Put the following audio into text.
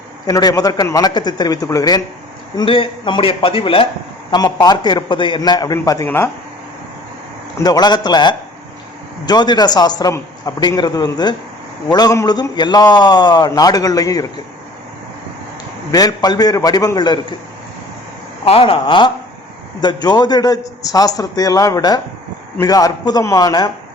என்னுடைய முதற்கண் வணக்கத்தை தெரிவித்துக் கொள்கிறேன். இன்று நம்முடைய பதிவில் நம்ம பார்க்க இருப்பது என்ன அப்படின்னு பார்த்தீங்கன்னா, இந்த உலகத்தில் ஜோதிட சாஸ்திரம் அப்படிங்கிறது உலகம் முழுதும் எல்லா நாடுகள்லையும் இருக்குது, பல்வேறு வடிவங்களில் இருக்குது. ஆனால் இந்த ஜோதிட சாஸ்திரத்தையெல்லாம் விட மிக அற்புதமான